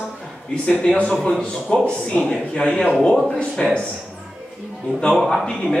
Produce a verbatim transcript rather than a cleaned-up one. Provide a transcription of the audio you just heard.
E você tem a Sophronitis coccinea, que aí é outra espécie. Então, a pigmeia